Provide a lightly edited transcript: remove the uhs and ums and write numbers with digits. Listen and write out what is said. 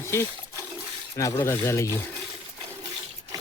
અને આપણે રજા લઈએ.